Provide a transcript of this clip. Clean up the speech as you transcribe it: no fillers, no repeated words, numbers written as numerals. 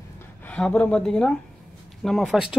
அப்புறம் பார்த்தீங்கன்னா நம்ம ஃபஸ்ட்டு